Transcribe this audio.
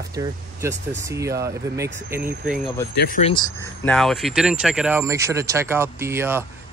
After, just to see if it makes anything of a difference. Now, if you didn't check it out, make sure to check out the